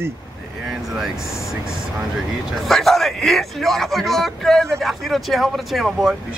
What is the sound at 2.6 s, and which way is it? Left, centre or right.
Speech, centre.